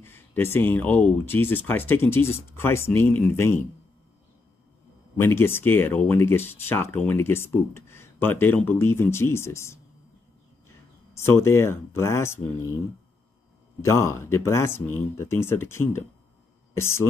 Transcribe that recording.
They're saying, oh, Jesus Christ, taking Jesus Christ's name in vain when they get scared or when they get shocked or when they get spooked. But they don't believe in Jesus. So they're blaspheming God. They're blaspheming the things of the kingdom. They're